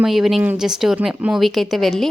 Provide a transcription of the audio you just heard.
Evening just మూవీకి అయితే వెళ్ళి.